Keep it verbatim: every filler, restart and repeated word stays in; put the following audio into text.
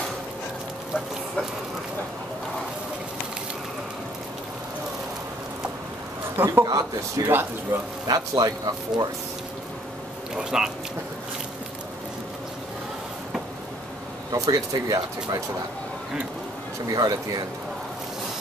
You got this, dude. You got this, bro. That's like a fourth. No, it's not. Don't forget to take, yeah, take bites of that. Mm. It's gonna be hard at the end.